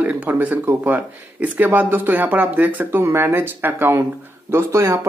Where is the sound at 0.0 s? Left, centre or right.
Right.